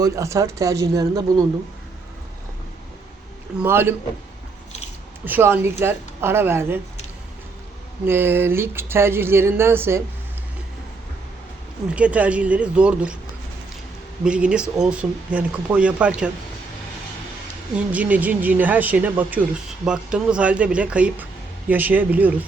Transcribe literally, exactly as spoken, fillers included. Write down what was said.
Gol atar tercihlerinde bulundum. Malum şu an ligler ara verdi. E, lig tercihlerindense ülke tercihleri zordur. Bilginiz olsun. Yani kupon yaparken incine cincine her şeyine bakıyoruz. Baktığımız halde bile kayıp yaşayabiliyoruz.